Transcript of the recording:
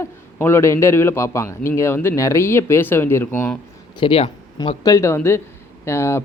உங்களோட இன்டர்வியூவில் பார்ப்பாங்க. நீங்கள் வந்து நிறைய பேச வேண்டியிருக்கும், சரியா? மக்கள்கிட்ட வந்து.